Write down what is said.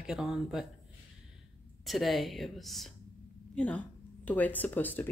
On, but today it was, you know, the way it's supposed to be.